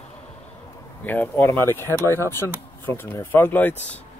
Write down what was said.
We have automatic headlight option, front and rear fog lights.